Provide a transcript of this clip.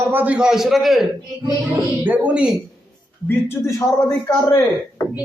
সর্বাধিক হয় সেটাকে বেগুনি। বিচ্যুতি সর্বাধিক কার রে?